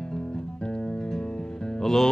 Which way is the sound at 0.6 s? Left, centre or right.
Left.